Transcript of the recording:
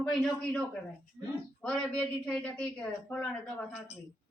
કઈ નક્કી ન કહેવાય. ઘરે 2 દી થઈ તો કઈ કે ફલાણે દવા છાંટવી.